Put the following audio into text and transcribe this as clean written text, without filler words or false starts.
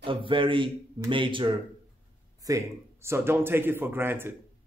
A very major thing. So don't take it for granted.